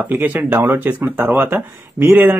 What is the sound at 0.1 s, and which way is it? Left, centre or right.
Speech, right.